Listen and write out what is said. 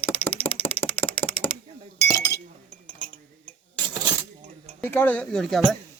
ഇത് ഒഴിക്കാവേ.